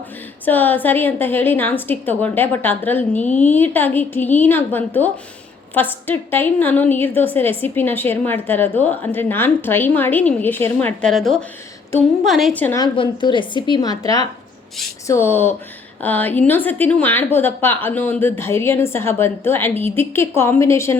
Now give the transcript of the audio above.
So ಸರಿ ಅಂತ ಹೇಳಿ ನಾನ್ ಸ್ಟಿಕ್ ತೊಗೊಂಡೆ. ಬಟ್ ಅದರಲ್ಲಿ ನೀಟಾಗಿ ಕ್ಲೀನಾಗಿ ಬಂತು. ಫಸ್ಟ್ ಟೈಮ್ ನಾನು ನೀರು ದೋಸೆ ರೆಸಿಪಿನ ಶೇರ್ ಮಾಡ್ತಾ ಇರೋದು, ಅಂದರೆ ನಾನು ಟ್ರೈ ಮಾಡಿ ನಿಮಗೆ ಶೇರ್ ಮಾಡ್ತಾ ಇರೋದು. ತುಂಬಾ ಚೆನ್ನಾಗಿ ಬಂತು ರೆಸಿಪಿ ಮಾತ್ರ. ಸೊ ಇನ್ನೊಂದು ಸತಿನೂ ಮಾಡ್ಬೋದಪ್ಪ ಅನ್ನೋ ಒಂದು ಧೈರ್ಯನೂ ಸಹ ಬಂತು. ಆ್ಯಂಡ್ ಇದಕ್ಕೆ ಕಾಂಬಿನೇಷನ್.